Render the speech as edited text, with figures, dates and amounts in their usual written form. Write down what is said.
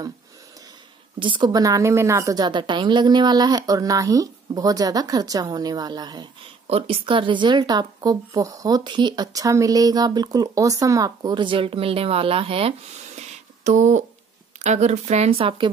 जिसको बनाने में ना तो ज़्यादा टाइम लगने वाला है और ना ही बहुत ज़्यादा खर्चा होने वाला है। और इसका रिजल्ट आपको बहुत ही अच्छा मिलेगा, बिल्कुल औसम आपको रिजल्ट मिलने वाला है। तो अगर फ्रेंड्स आपके